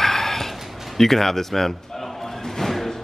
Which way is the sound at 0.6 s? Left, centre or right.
Centre.